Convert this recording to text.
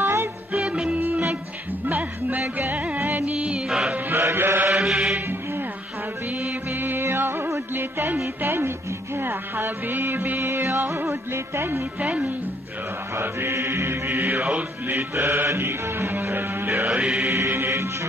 أعز منك مهما جاني، مهما جاني. يا حبيبي عود لي تاني تاني، يا حبيبي عود لي تاني تاني، يا حبيبي عود لي تاني، خلي عيني تشوف.